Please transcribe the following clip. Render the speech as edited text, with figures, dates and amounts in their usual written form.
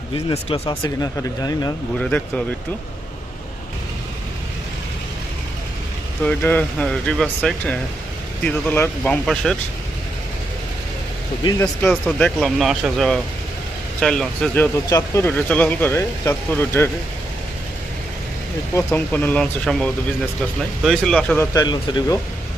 Business class আছে কিনা সঠিক জানি না, ঘুরে দেখতে হবে একটু। তো এটা রিভার সাইড, তৃতীয়তলার বাম পাশের। তো বিজনেস ক্লাস তো দেখলাম না আসা যাওয়া চার লঞ্চে, যেহেতু চাঁদপুর রুটে চলাচল করে, চাঁদপুর রুটের প্রথম কোনো লঞ্চে সম্ভবত বিজনেস ক্লাস নাই। তো এই ছিল আসা যাওয়া চার লঞ্চের রিভিউ।